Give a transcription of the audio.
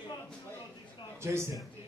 Jason.